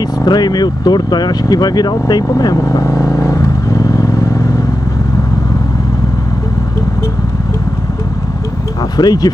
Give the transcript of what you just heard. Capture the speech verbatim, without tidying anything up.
Estranho, meio torto, aí eu acho que vai virar o tempo mesmo, cara. A frente.